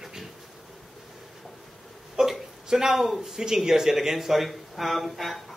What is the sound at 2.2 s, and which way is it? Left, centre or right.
Hiccup, centre.